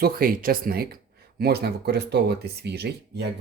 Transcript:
Сухий часник, можна використовувати свіжий, як